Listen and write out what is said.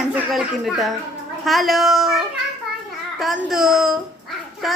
Dance ഒക്കെ കളിക്കുന്നുണ്ട്. Hello തന്തു.